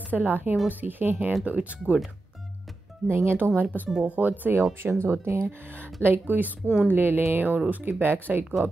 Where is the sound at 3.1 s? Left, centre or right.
Right.